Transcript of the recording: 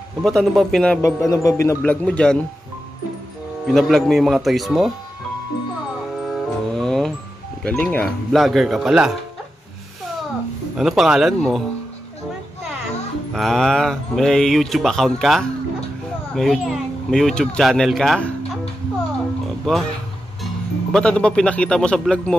Ba't ano ba binablog mo dyan? Binablog mo yung mga toys mo? Opo. Oh, galing ah. Vlogger ka pala. Opo. Ano pangalan mo? Samantha. Ah, may YouTube account ka? Opo. May YouTube channel ka? Opo. Aba. Ba't ano ba pinakita mo sa vlog mo?